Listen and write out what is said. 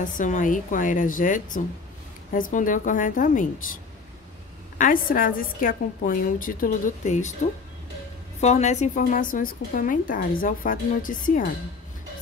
Aí com a era Jetson, respondeu corretamente. As frases que acompanham o título do texto fornecem informações complementares ao fato noticiado.